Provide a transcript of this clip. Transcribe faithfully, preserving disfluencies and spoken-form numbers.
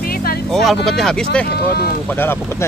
Oh, alpukatnya habis, Teh. Waduh, padahal alpukatnya.